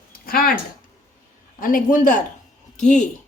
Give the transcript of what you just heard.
ખાંડ અને ગુંદર, ઘી.